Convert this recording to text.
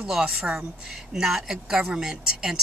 Law firm, not a government entity.